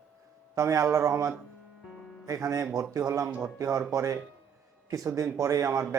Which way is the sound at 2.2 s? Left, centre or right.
Right.